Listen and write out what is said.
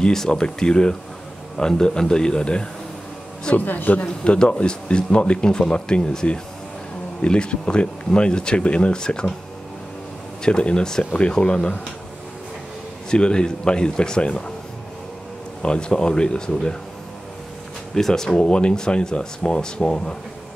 Yeast or bacteria under it there. So the dog is not licking for nothing, you see. It licks. Okay, now you just check the inner sac. Huh? Check the inner sac. Okay, hold on. See whether he's by his backside or not. Oh, it's not all red also there. These are small warning signs, small, small.